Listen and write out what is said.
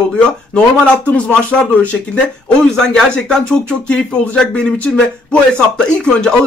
Oluyor. Normal attığımız maçlar da öyle şekilde. O yüzden gerçekten çok çok keyifli olacak benim için ve bu hesapta ilk önce alır.